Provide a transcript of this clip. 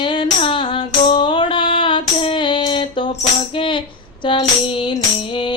ના ગોળા છે, તો પગે ચાલીને.